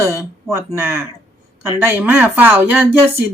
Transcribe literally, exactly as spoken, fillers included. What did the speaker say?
องวดหน้า คันได้มาฟ้าวอย่าอย่าสิ